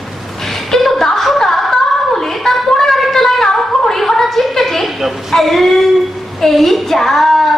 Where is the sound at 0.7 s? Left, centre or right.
Centre.